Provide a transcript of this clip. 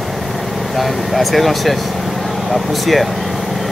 Dans la saison sèche, la poussière.